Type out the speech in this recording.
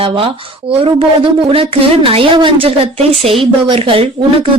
ஒருபோதும் உனக்கு நயவஞ்சகத்தை செய்பவர்கள் உனக்கு